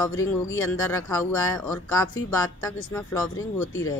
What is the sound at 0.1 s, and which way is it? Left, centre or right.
Speech, left.